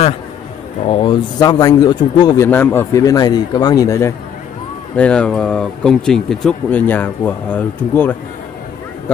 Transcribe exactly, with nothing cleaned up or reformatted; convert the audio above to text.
Có giáp ranh giữa Trung Quốc và Việt Nam. Ở phía bên này thì các bác nhìn thấy đây, đây là công trình kiến trúc cũng như nhà của Trung Quốc đây.